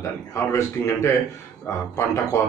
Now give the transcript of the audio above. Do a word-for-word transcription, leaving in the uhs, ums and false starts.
దాన్ని హార్వెస్టింగ్ అంటే ఆ, పంట కోత.